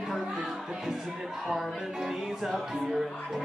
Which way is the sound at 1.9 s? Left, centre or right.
Centre.